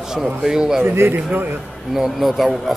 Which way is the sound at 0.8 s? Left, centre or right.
Right.